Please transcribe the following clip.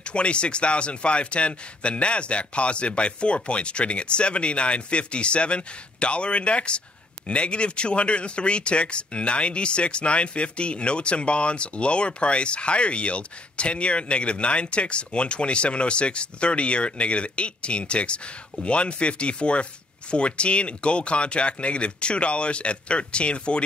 26,510. The NASDAQ positive by 4 points, trading at 79.57. Dollar index, negative 203 ticks, 96.950. Notes and bonds, lower price, higher yield. 10-year, negative 9 ticks, 127.06. 30-year, negative 18 ticks, 154.14. Gold contract, negative $2 at 1340.